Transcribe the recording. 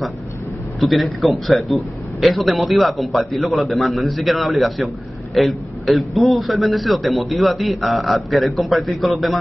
Tú tienes que, o sea, eso te motiva a compartirlo con los demás, no es ni siquiera una obligación. El tú ser bendecido te motiva a ti a querer compartir con los demás.